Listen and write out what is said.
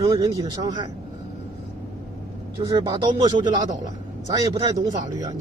成人体的伤害，就是把刀没收就拉倒了。咱也不太懂法律啊。